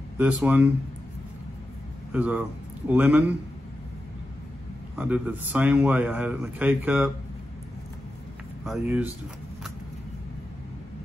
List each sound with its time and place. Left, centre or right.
0.2 s a man's voice: centre
2.1 s a man's voice: centre
4.9 s a man's voice: centre
8.6 s a man's voice: centre